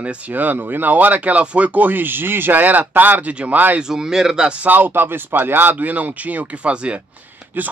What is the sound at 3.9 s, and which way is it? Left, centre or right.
Speech, centre.